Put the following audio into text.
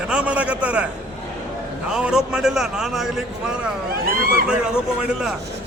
ಜನ ಮಾಡಕತ್ತಾರೆ. ನಾವು ಆರೋಪ ಮಾಡಿಲ್ಲ, ನಾನಾಗಲಿ ಕುಮಾರ ಎ.ಬಿ. ಪಾಟೀಲ್ ಆರೋಪ ಮಾಡಿಲ್ಲ.